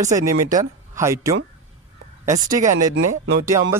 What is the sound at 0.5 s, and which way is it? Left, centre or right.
Speech, centre.